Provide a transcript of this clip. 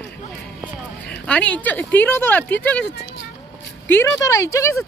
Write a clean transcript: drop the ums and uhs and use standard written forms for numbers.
아니, 이쪽 뒤로 돌아, 뒤쪽에서 뒤로 돌아, 이쪽에서.